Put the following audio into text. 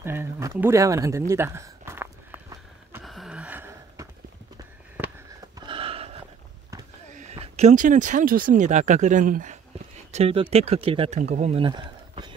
무리하면 안 됩니다. 경치는 참 좋습니다. 아까 그런 절벽 데크길 같은 거 보면은.